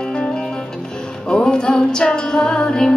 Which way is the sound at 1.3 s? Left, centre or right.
Centre.